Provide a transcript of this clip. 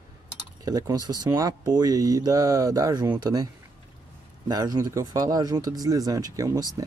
Que ela é como se fosse um apoio aí da junta, né? Da junta que eu falo, a junta deslizante, que é o homocinética.